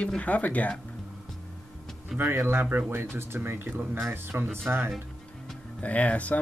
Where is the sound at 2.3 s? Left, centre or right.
Right.